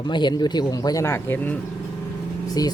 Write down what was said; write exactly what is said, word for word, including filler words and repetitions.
มาเห็นอยู่ที่องค์พญานาคเห็น สี่